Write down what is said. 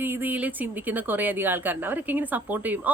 രീതിയിൽ ചിന്തിക്കുന്ന കുറേ അധികം ആൾക്കാരുണ്ട്. അവരൊക്കെ ഇങ്ങനെ സപ്പോർട്ട് ചെയ്യും.